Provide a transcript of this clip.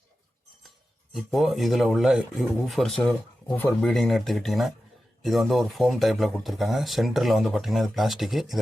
இப்போது இதில் உள்ள ஊஃபர் பீடிங்னு எடுத்துக்கிட்டிங்கன்னா இது வந்து ஒரு ஃபோம் டைப்பில் கொடுத்துருக்காங்க. சென்டரில் வந்து பார்த்திங்கன்னா இது பிளாஸ்டிக்கு. இது.